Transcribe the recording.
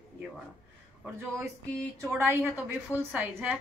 ये वाला। और जो इसकी चौड़ाई है तो भी फुल साइज है।